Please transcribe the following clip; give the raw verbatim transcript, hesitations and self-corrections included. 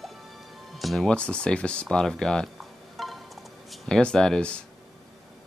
And then what's the safest spot I've got? I guess that is.